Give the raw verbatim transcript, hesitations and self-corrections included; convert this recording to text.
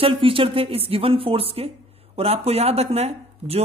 Feature थे इस given force के। और आपको याद रखना है जो।